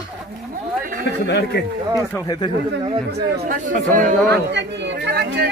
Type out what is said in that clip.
그래서 내가 이렇게 인사 해드리고.